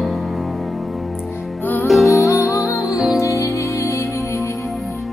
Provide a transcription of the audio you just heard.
Oh, dear.